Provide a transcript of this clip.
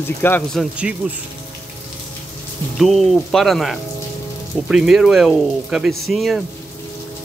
De carros antigos do Paraná. O primeiro é o Cabecinha.